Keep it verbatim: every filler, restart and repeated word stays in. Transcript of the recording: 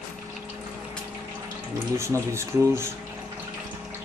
You loosen up these screws.